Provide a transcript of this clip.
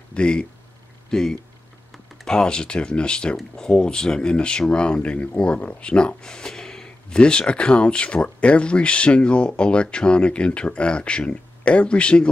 the positiveness that holds them in the surrounding orbitals. Now, this accounts for every single electronic interaction, every single